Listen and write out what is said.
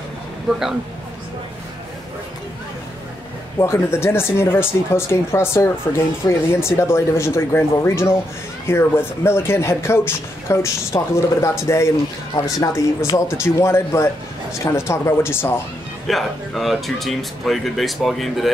We're going. Welcome to the Denison University postgame presser for Game 3 of the NCAA Division III Granville Regional. Here with Millikan head coach. Coach, just talk a little bit about today and obviously not the result that you wanted, but just kind of talk about what you saw. Yeah, two teams played a good baseball game today.